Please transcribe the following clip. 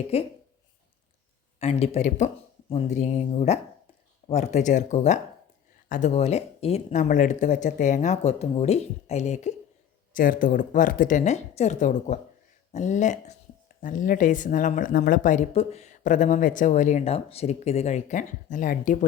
അണ്ടിപ്പരിപ്പും മുന്തിരിങ്ങയും കൂടെ വറുത്ത് ചേർക്കുക. അതുപോലെ ഈ നമ്മളെടുത്ത് വെച്ച തേങ്ങാ കൊത്തും കൂടി അതിലേക്ക് ചേർത്ത് കൊടുക്കുക. വറുത്തിട്ട് തന്നെ ചേർത്ത് കൊടുക്കുക. നല്ല നല്ല ടേസ്റ്റ്, നമ്മളെ പരിപ്പ് പ്രഥമൻ വെച്ച പോലെ ഉണ്ടാവും. ശരിക്കും ഇത് കഴിക്കാൻ നല്ല അടിപൊളി.